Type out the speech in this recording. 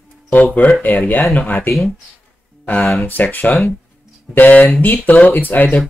over area ng ating section. Then, dito, it's either